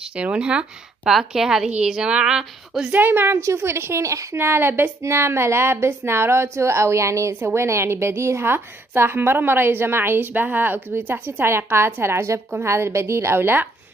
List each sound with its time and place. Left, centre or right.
0.1 s speech: centre
1.1 s speech: centre
2.9 s a woman's voice: right
3.3 s a woman's voice: right
4.4 s a woman's voice: right